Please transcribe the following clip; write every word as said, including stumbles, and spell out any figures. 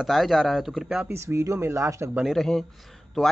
बताया जा रहा है, तो कृपया आप इस वीडियो में लास्ट तक बने रहें। तो।